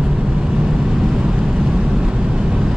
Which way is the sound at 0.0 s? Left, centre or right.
Centre.